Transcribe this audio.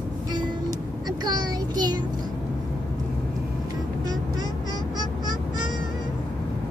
A car down.